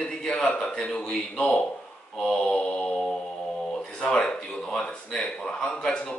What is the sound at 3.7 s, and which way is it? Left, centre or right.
Speech, centre.